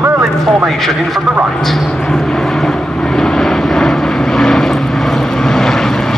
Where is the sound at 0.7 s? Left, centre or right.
Centre.